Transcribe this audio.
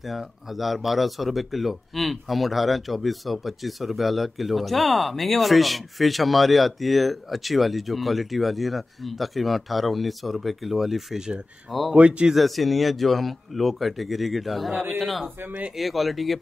हैं 1000-1200 रुपये किलो, हम उठा रहे हैं 2400-2500 रुपये वाला किलो। अच्छा, महंगे वाला। फिश हमारी आती है अच्छी वाली, जो क्वालिटी वाली है ना, तकरीबन 1800-1900 रुपये किलो वाली फिश है। कोई चीज़ ऐसी नहीं है जो हम लो कैटेगरी की डाल रहे हैं। बुफे में ए क्वालिटी के।